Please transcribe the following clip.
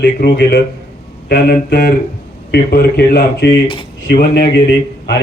लेकरू गेलं, त्यानंतर पिंपरखेडला आमची शिवन्या गेली आणि.